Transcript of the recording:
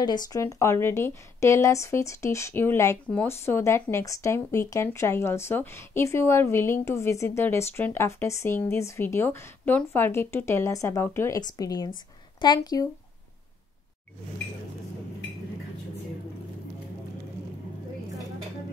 Restaurant already, tell us which dish you liked most so that next time we can try also. If you are willing to visit the restaurant after seeing this video, don't forget to tell us about your experience. Thank you.